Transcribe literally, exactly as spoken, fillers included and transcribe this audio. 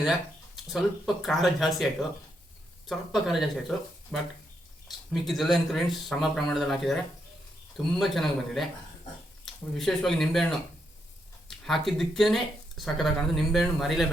ಇದೆ. ಸ್ವಲ್ಪ ಖಾರ ಜಾಸ್ತಿ ಆಯಿತು, ಸ್ವಲ್ಪ ಖಾರ ಜಾಸ್ತಿ ಆಯಿತು. ಬಟ್ ಮಿಕ್ಕಿದ್ದೆಲ್ಲ ಇಂಗ್ರೀಡಿಯೆಂಟ್ಸ್ ಸಮ ಪ್ರಮಾಣದಲ್ಲಿ ಹಾಕಿದ್ದಾರೆ. ತುಂಬ ಚೆನ್ನಾಗಿ ಬಂದಿದೆ. ವಿಶೇಷವಾಗಿ ನಿಂಬೆಹಣ್ಣು ಹಾಕಿದ್ದಕ್ಕೇ ಸಖತ್ತಾಗಿ ಕಾಣುತ್ತೆ. ನಿಂಬೆಹಣ್ಣು ಮರಿಲೇಬೇಡಿ.